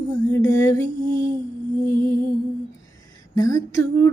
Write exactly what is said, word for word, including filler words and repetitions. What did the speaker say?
వాడవే. నా.